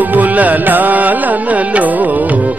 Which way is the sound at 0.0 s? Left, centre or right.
Right.